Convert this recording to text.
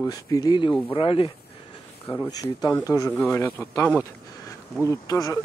Спилили, убрали. Короче, и там тоже говорят, вот там вот будут тоже.